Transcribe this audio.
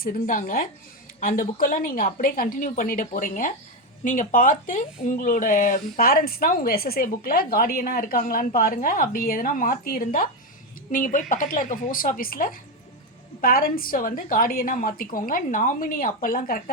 இருந்தாங்க. அந்த புக்கெல்லாம் நீங்கள் அப்படியே கண்டினியூ பண்ணிட போகிறீங்க. நீங்கள் பார்த்து உங்களோட பேரண்ட்ஸ் தான் உங்கள் எஸ்எஸ்ஏ புக்கில் கார்டியனாக இருக்காங்களான்னு பாருங்கள். அப்படி எதனா மாற்றி இருந்தால் நீங்கள் போய் பக்கத்தில் இருக்க போஸ்ட் ஆஃபீஸில் பேரண்ட்ஸை வந்து கார்டியனாக மாற்றிக்கோங்க. நாமினி அப்போல்லாம் கரெக்டாக.